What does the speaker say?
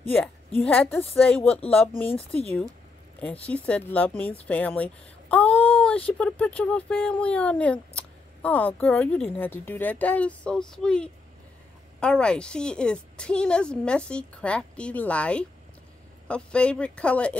Yeah, you had to say what love means to you. And she said love means family. Oh, and she put a picture of her family on there. Oh, girl, you didn't have to do that. That is so sweet. All right, she is Tina's Messy Crafty Life. Her favorite color